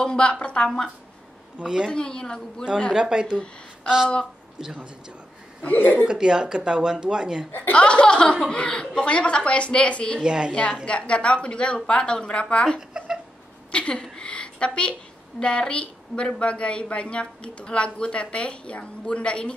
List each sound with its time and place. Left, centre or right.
0.0 s a woman's voice: left
1.6 s a man's voice: centre
1.9 s a woman's voice: left
2.9 s a woman's voice: centre
4.6 s a man's voice: centre
5.7 s speech: left
6.0 s a woman's voice: centre
7.7 s a woman's voice: left
10.2 s a woman's voice: right
10.5 s a woman's voice: left
12.9 s a sound: right
13.7 s a sound: left
15.4 s a woman's voice: left